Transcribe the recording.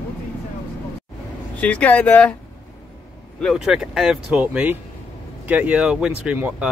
She's getting there. Little trick Ev taught me. Get your windscreen